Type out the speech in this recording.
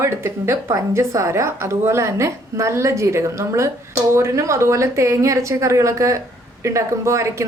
എടുത്തിട്ടുണ്ട്, പഞ്ചസാര, അതുപോലെ തന്നെ നല്ല ജീരകം. നമ്മൾ തോരനും അതുപോലെ തേങ്ങ അരച്ച കറികളൊക്കെ ഉണ്ടാക്കുമ്പോൾ അരയ്ക്കുന്ന.